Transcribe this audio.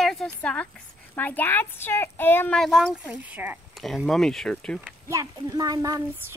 Pairs of socks, my dad's shirt, and my long sleeve shirt. And mommy's shirt too. Yeah, my mom's shirt.